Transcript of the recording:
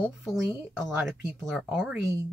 Hopefully, a lot of people are already